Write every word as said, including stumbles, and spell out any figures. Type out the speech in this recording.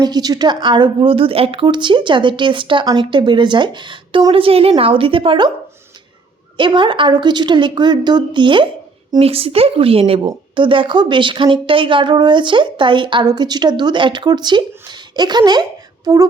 কিছুটা আরও গুঁড়ো দুধ অ্যাড করছি যাতে টেস্টটা অনেকটা বেড়ে যায়। তোমরা চাইলে নাও দিতে পারো। এবার আরও কিছুটা লিকুইড দুধ দিয়ে মিক্সিতে ঘুরিয়ে নেব। তো দেখো, বেশ খানিকটাই গাঢ় রয়েছে, তাই আরও কিছুটা দুধ অ্যাড করছি। এখানে পুরো।